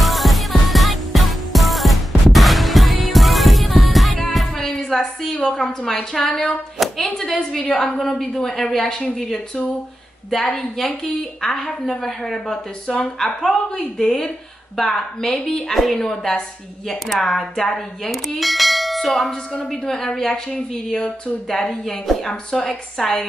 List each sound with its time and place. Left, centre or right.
0.0 s music: centre
4.6 s a woman's voice: centre
6.8 s a sound: centre
7.2 s a woman's voice: centre
10.3 s a woman's voice: centre
19.6 s a woman's voice: centre